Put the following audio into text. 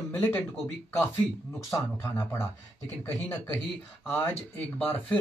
Militant को भी काफी नुकसान उठाना पड़ा। लेकिन कहीं ना कहीं आज एक बार फिर।